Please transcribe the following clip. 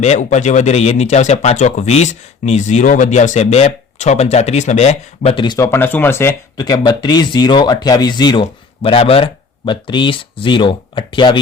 2, ઉપર જે વધી રહી એ નીચે આવશે. 5 ચોક 20 ની 0, વધી આવશે 2, 6 પંચા 30 ને 2 32. તો આપણને શું મળશે? તો કે 32 0 28 0 બરાબર 32 0 28.